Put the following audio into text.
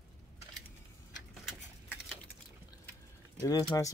It is nice.